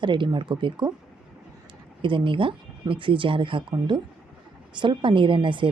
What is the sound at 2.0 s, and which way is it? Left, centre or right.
Speech, right.